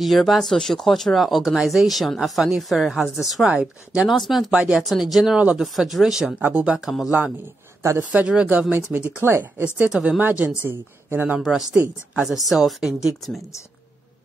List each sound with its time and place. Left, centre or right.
0.0 s speech: centre
4.1 s speech: centre
4.5 s speech: centre
6.4 s speech: centre
6.7 s speech: centre
7.1 s speech: centre
9.8 s speech: centre
10.7 s speech: right
11.3 s speech: centre
11.7 s speech: centre
12.3 s speech: centre